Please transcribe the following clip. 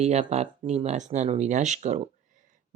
આ પાપની વાસનાનો વિનાશ કરો.